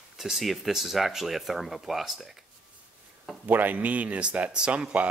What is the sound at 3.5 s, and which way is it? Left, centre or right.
Speech, right.